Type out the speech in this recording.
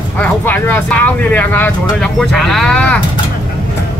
係好快啫嘛，包啲靚啊，坐到飲杯茶啦。